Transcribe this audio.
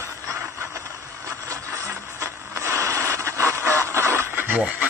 Во.